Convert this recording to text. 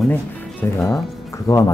때문에 저희가 그거와.